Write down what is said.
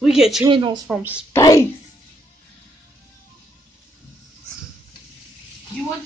We get channels from space. You want